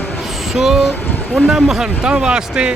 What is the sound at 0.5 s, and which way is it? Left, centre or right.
Speech, centre.